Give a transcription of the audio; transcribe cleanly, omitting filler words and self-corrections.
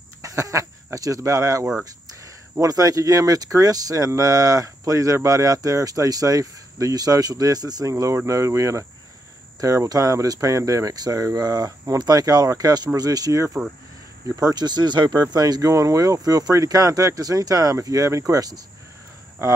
That's just about how it works. I want to thank you again, Mr. Chris, and please, everybody out there, stay safe. Do your social distancing. Lord knows we're in a terrible time of this pandemic. So I want to thank all our customers this year for your purchases. Hope everything's going well. Feel free to contact us anytime if you have any questions.